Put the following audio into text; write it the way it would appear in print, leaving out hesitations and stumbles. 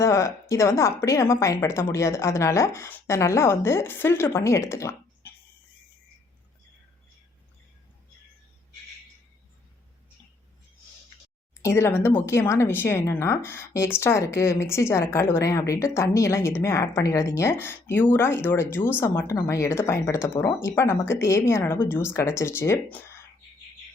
இதை வந்து அப்படியே நம்ம பயன்படுத்த முடியாது. அதனால் நல்லா வந்து ஃபில்ட்ரு பண்ணி எடுத்துக்கலாம். இதில் வந்து முக்கியமான விஷயம் என்னென்னா, எக்ஸ்ட்ரா இருக்குது மிக்ஸி ஜாரை கழுவுறேன் அப்படின்ட்டு தண்ணியெல்லாம் எதுவுமே ஆட் பண்ணிடாதீங்க. பியூராக இதோட ஜூஸை மட்டும் நம்ம எடுத்து பயன்படுத்த போகிறோம். இப்போ நமக்கு தேவையான அளவு ஜூஸ் கிடச்சிருச்சு.